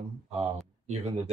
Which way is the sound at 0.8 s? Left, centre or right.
Right.